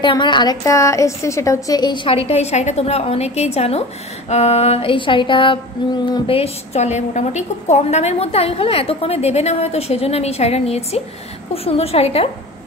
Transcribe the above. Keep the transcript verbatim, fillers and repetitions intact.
আমার আরেকটা এসছে, সেটা হচ্ছে এই শাড়িটা। এই শাড়িটা তোমরা অনেকেই জানো, এই শাড়িটা বেশ চলে মোটামুটি, খুব কম দামের মধ্যে। আমি ভাবলাম এত কমে দেবে না হয়তো, সেজন্য আমি এই শাড়িটা নিয়েছি। খুব সুন্দর শাড়িটা।